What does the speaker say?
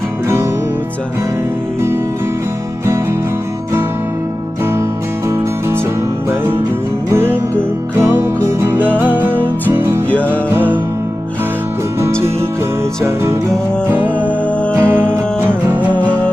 รู้ใจ ทำไมดูเหมือนกับเขาคนนั้นทุกอย่าง คนที่เคยใจร้าย